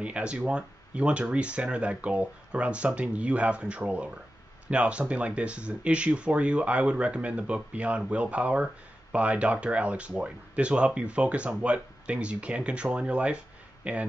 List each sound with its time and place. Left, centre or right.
0.0 s speech: centre